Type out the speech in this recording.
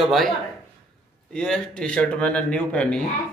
भाई ये T shirt मैंने न्यू पहनी है।